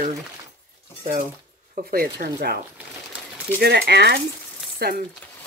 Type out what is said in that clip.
So hopefully it turns out. You're going to add some